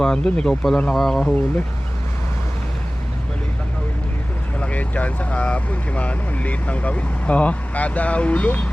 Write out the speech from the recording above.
Andun, ikaw pala nakakahuli. Mas maliit ang kawil mo dito. Mas malaki ang chance kahapon. Si Manong, ang liit ng kawil. Oo. Kada hulog.